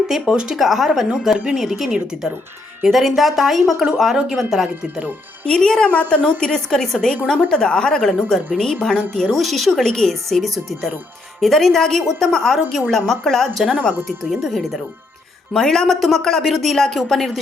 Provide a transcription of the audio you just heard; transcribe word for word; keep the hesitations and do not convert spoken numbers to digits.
ಪೌಷ್ಟಿಕ ಆಹಾರವನ್ನು ಗರ್ಭಿಣಿಯರಿಗೆ ನೀಡುತ್ತಿದ್ದರು. ಇದರಿಂದ ತಾಯಿ ಮಕ್ಕಳು ಆರೋಗ್ಯವಂತರಾಗುತ್ತಿದ್ದರು. ಹಿರಿಯರ ಮಾತನ್ನು ತಿರಸ್ಕರಿಸದೆ ಗುಣಮಟ್ಟದ ಆಹಾರಗಳನ್ನು ಗರ್ಭಿಣಿ, ಬಾಣಂತಿಯರು, ಶಿಶುಗಳಿಗೆ ಸೇವಿಸುತ್ತಿದ್ದರು. ಇದರಿಂದಾಗಿ ಉತ್ತಮ ಆರೋಗ್ಯವುಳ್ಳ ಮಕ್ಕಳ ಜನನವಾಗುತ್ತಿತ್ತು ಎಂದು ಹೇಳಿದರು. ಮಹಿಳಾ ಮತ್ತು ಮಕ್ಕಳ ಅಭಿವೃದ್ಧಿ ಇಲಾಖೆ ಉಪನಿರ್ದೇಶಕ.